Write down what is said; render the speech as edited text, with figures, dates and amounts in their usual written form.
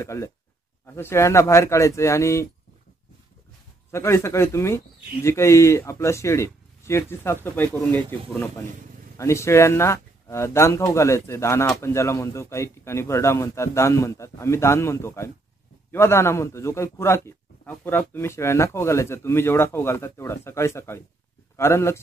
काढलं असं शेळ्यांना बाहेर काढायचं आहे. आणि सकाळी सकाळी तुम्ही जे काही आपला शेड आहे, शेडची साफसफाई करून घ्यायची पूर्णपणे. आणि शेळ्यांना दान खाऊ घालायचं आहे. दाना आपण ज्याला म्हणतो, काही ठिकाणी भरडा म्हणतात, दान म्हणतात, आम्ही दान म्हणतो काय किंवा दाना म्हणतो. जो काही खुराक आहे हा खुराक तुम्ही शेळ्यांना खाऊ घालायचा. तुम्ही जेवढा खाऊ घालतात तेवढा सकाळी सकाळी. कारण लक्ष.